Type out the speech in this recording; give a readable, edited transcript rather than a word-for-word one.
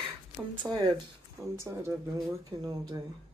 I'm tired. I'm tired. I've been working all day.